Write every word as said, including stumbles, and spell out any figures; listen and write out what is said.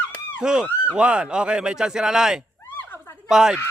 Two, one. Okay, may chance ka, nanay. Five.